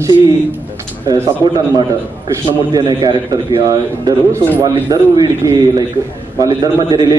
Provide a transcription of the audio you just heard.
మంచి సపోర్ట్ అన్నమాట కృష్ణమూర్తి అనే క్యారెక్టర్కి ఆ ఇద్దరు. సో వాళ్ళిద్దరు వీడికి లైక్ వాళ్ళిద్దరి మధ్య.